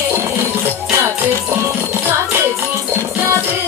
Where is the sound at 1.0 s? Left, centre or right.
Right.